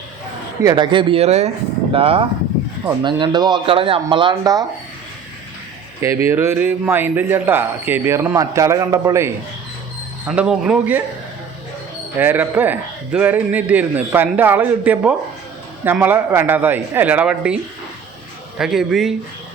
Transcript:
എടാ കബീറേ, ഡാ ഒന്നും കണ്ട് നോക്കടാ, ഞമ്മളാണ്ടാ. കബീർ ഒരു മൈൻഡ് ഇല്ലട്ടാ. കബീറിന് മറ്റാളെ കണ്ടപ്പോഴേ കണ്ട നോക്കിയേ ഏരപ്പേ ഇതുവരെ ഇന്നിട്ടായിരുന്നു. ഇപ്പം എന്റെ ആളെ കിട്ടിയപ്പോൾ നമ്മളെ വേണ്ടാതായി അല്ലടാ പട്ടി. എടാ കെബി.